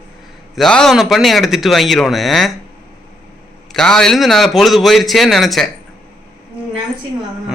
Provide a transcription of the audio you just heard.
ஏதாவது ஒன்று பண்ணி என்கிட்ட திட்டு வாங்கிடுவோன்னு காலையிலேருந்து நான் பொழுது போயிருச்சேன்னு நினச்சேன். நினச்சிங்களா?